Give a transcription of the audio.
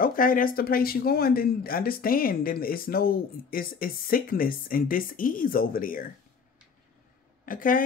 Okay, that's the place you're going. Then understand, then it's sickness and dis-ease over there. Okay?